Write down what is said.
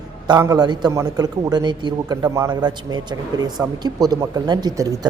தாங்கள் அளித்த மனுக்களுக்கு உடனே தீர்வு கண்ட மாநகராட்சி மேயர் ஜெகன் பெரியசாமிக்கு பொதுமக்கள் நன்றி தெரிவித்தனர்.